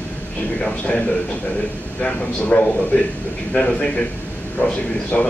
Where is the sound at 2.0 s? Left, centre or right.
Left.